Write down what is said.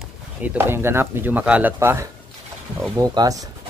Ito pa yung ganap, medyo makalat pa. O, bukas.